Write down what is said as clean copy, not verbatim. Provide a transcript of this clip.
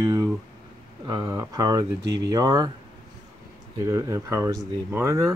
To power the DVR. It powers the monitor.